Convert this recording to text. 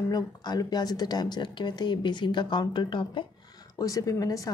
हम लोग आलू प्याज इतने टाइम से रखे हुए थे। ये बेसिन का काउंटर टॉप है, उसे भी मैंने।